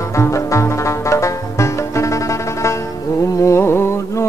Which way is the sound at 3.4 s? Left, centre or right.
Left.